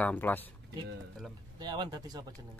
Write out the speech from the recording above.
Amplas. Nek awan dadi sapa jenenge?